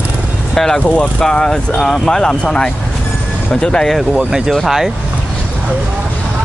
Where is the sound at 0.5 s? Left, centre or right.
Centre.